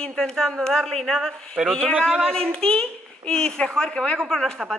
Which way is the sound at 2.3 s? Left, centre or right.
Centre.